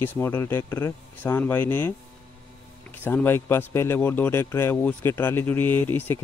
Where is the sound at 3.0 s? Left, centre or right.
Centre.